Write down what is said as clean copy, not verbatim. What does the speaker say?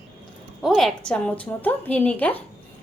ও 1 চামচ মতো ভিনিগার।